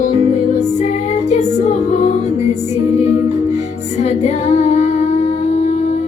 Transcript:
Милосердя свого не зігрів, згадай.